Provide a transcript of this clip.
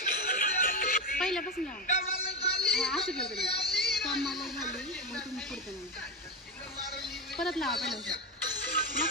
पहिल्यापासून लावा. हा, असं करते मी. कमाल झाली, मग तुम्ही पुढचं म्हणा. परत लावा पहिल्यापासून.